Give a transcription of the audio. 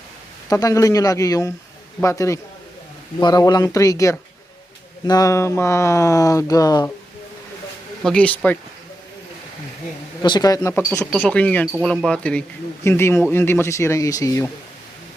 Tatanggalin nyo lagi yung battery para walang trigger na magi-spark. Kasi kahit na pagtusok-tusokin nyo yan, kung walang battery, hindi masisira yung ECU.